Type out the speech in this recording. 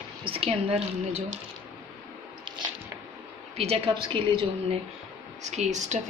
इसके अंदर हमने जो पिज़्ज़ा कप्स के लिए जो हमने इसकी स्टफिंग।